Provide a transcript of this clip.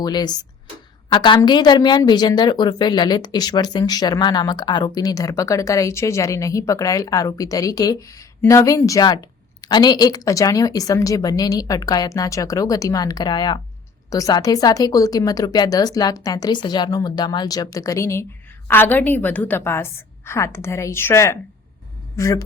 Police. આ કામગીરી દરમિયાન બિજેન્દર ઉર્ફે લલિત ઈશ્વરસિંહ શર્મા નામક આરોપીની ધરપકડ કરાઈ છે, જ્યારે નહીં પકડાયેલ આરોપી તરીકે નવીન જાટ અને એક અજાણ્યો ઇસમ, જે બંનેની અટકાયતના ચક્રો ગતિમાન કરાયા. તો સાથે સાથે કુલ કિંમત રૂપિયા 10,33,000નો મુદ્દામાલ જપ્ત કરીને આગળની વધુ તપાસ હાથ ધરાઈ છે.